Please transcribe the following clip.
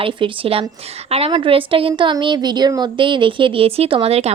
বাড়ি ফিরছিলাম। আর আমার ড্রেসটা কিন্তু আমি ভিডিওর মধ্যেই দেখিয়ে দিয়েছি, তোমাদের।